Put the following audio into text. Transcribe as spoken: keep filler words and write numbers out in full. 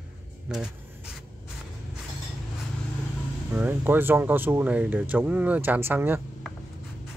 Này. Đấy, có cái gioăng cao su này để chống tràn xăng nhé.